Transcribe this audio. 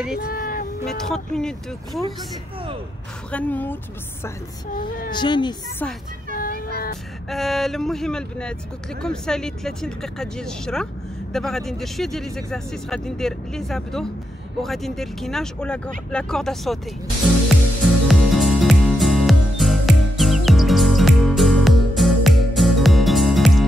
Mais 30 minutes de course غنموت بالصهد، جاني الصهد. المهم البنات قلت لكم سالي 30 دقيقة ديال الجرا. دابا غادي ندير شوية ديال les exercices، غادي ندير les abdos وغادي ندير ال gainage و la corde à sauter.